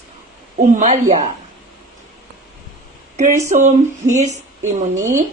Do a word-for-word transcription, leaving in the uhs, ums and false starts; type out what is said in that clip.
Umalia, Kirsum His Imuni.